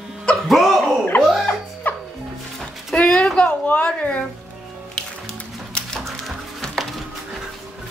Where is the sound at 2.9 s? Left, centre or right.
Centre.